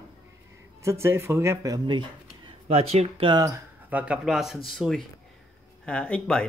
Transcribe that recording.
Rất dễ phối ghép về âm ly. Và chiếc và cặp loa Sansui X7.